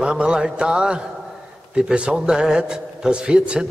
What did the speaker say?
Schwammerlaltar, die Besonderheit, dass 14.